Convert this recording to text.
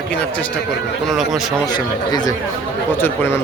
কেনার চেষ্টা করবেন, কোনো রকমের সমস্যা নেই। এই যে প্রচুর পরিমাণ।